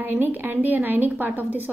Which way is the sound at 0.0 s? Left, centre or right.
Right.